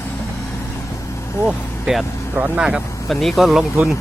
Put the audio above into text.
โอ้แดดร้อนมากครับ วันนี้ก็ลงทุน